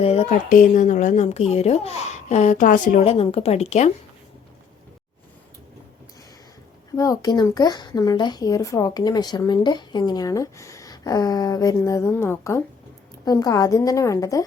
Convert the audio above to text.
അതായത് കട്ട് ചെയ്യുന്നതെന്നുള്ളത് നമുക്ക് ഈ ഒരു ക്ലാസ്സിലൂടെ നമുക്ക് പഠിക്കാം. അപ്പോൾ ഓക്കെ, നമുക്ക് നമ്മളുടെ ഈ ഒരു ഫ്രോക്കിന്റെ മെഷർമെൻറ്റ് എങ്ങനെയാണ് വരുന്നതെന്ന് നോക്കാം. അപ്പോൾ നമുക്ക് ആദ്യം തന്നെ വേണ്ടത്